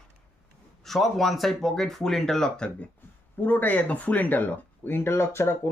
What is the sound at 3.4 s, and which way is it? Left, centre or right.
Speech, left.